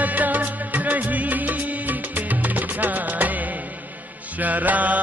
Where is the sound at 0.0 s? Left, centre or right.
Right.